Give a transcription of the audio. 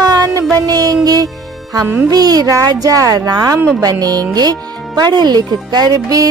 बनेंगे। हम भी राजा राम बनेंगे, पढ़ लिख कर।